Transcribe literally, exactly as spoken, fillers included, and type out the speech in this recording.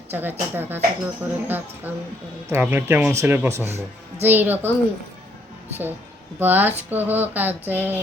বাচ্চা কাচ্চা দেখাশোনা করে, কাজ কাম করে। তো আপনার কেমন ছেলে পছন্দ? যেই রকম সে বয়স্ক হোক আর যে।